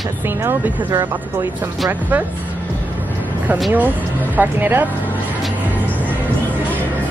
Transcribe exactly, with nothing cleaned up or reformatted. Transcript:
Casino because we're about to go eat some breakfast. Camille's parking it up.